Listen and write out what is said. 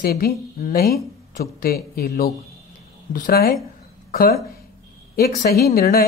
से भी नहीं चूकते ये लोग। दूसरा है ख, एक सही निर्णय।